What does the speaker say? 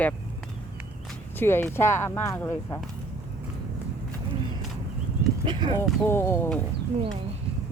แบบ เฉื่อยชามากเลยค่ะ โอ้โห เหนื่อย